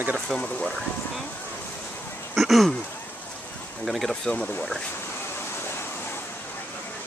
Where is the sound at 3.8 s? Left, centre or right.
Centre.